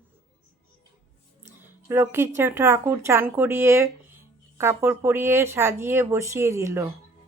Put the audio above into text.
লক্ষ্মী ঠাকুর চান করিয়ে কাপড় পরিয়ে সাজিয়ে বসিয়ে দিল।